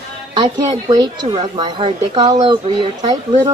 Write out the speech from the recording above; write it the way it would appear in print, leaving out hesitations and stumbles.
I can't wait to rub my hard dick all over your tight little